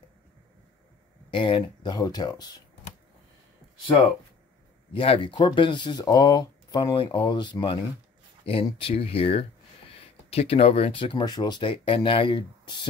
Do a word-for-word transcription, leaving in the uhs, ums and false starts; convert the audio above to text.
and the hotels. So you have your core businesses all funneling all this money into here, kicking over into the commercial real estate, and now you're